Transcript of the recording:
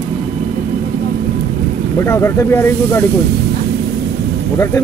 बेटा उधर से भी आ रही कोई गाड़ी, कोई उधर से।